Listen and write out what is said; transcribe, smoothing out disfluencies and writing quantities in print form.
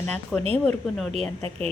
ಕೊನೆವರೆಗೂ ನೋಡಿ ಅಂತ ಕೇಳಿ.